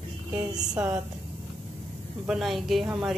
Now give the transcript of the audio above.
के साथ बनाई गई हमारी।